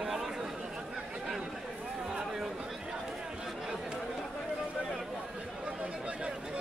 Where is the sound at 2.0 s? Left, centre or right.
Centre.